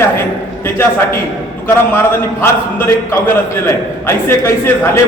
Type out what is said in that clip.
आहेत. त्याच्यासाठी तुकाराम महाराजांनी फार सुंदर एक काव्य रचलेलं आहे. ऐसे कैसे झाले.